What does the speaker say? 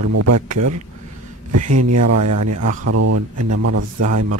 المبكر، في حين يرى يعني آخرون أن مرض الزهايمر.